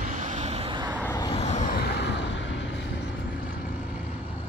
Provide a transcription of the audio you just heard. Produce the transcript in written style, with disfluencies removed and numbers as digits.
(no speech)